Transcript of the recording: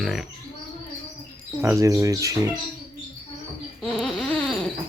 হাজির হয়েছি।